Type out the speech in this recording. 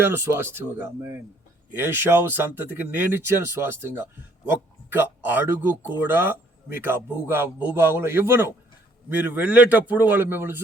స్వాస్థ్యముగా, ఏశావు సంతతికి నేనిచ్చాను స్వాస్థ్యంగా. ఒక్క అడుగు కూడా మీకు ఆ భూభాగంలో ఇవ్వను. మీరు వెళ్ళేటప్పుడు వాళ్ళు మిమ్మల్ని.